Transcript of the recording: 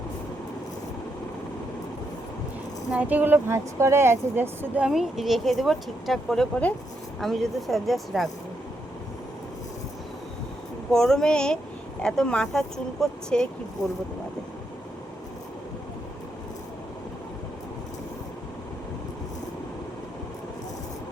নাইটিগুলো ভাঁজ করাই আছে, জাস্ট শুধু আমি রেখে দেবো ঠিকঠাক করে করে, আমি যদি জাস্ট রাখবো। গরমে এত মাথা চুল করছে, কি বলবো তোমাদের।